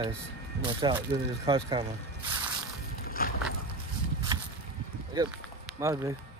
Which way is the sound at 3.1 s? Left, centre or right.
Left.